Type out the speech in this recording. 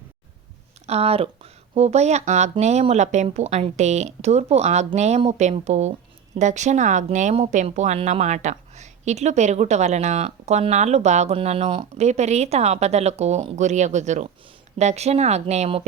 6. ఉభయ ఆగ్నేయముల పెంపు అంటే తూర్పు ఆగ్నేయము పెంపు, దక్షిణ ఆగ్నేయము పెంపు అన్నమాట. ఇట్లు పెరుగుట వలన కొన్నాళ్ళు బాగున్నను విపరీత ఆపదలకు గురియగుదురు. దక్షిణ ఆగ్నేయము.